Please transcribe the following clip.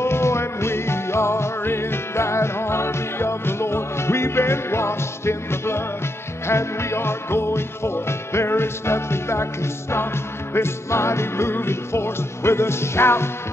And we are in that army of the Lord. We've been washed in the blood, and we are going forth. There is nothing that can stop this mighty moving force. With a shout.